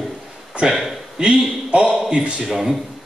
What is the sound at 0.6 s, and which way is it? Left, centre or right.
Speech, centre.